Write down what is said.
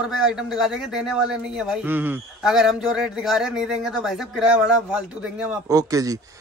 रुपए का आइटम दिखा देंगे, देने वाले नहीं है भाई। अगर हम जो रेट दिखा रहे हैं नहीं देंगे तो भाई साहब किराया भाड़ा फालतू देंगे हम आपको। ओके जी।